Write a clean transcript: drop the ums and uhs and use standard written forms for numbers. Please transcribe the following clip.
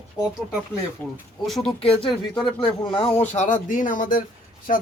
কতটা প্লেফুল। ও শুধু কেজের ভিতরে প্লেফুল না, ও সারা দিন আমাদের সাথে।